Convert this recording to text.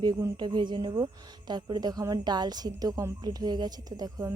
বেগুনটা ভেজে নেব। তারপরে দেখো আমার ডাল সিদ্ধ কমপ্লিট হয়ে গেছে। তো দেখো আমি।